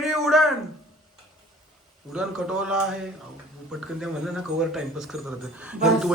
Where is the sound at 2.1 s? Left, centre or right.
Centre.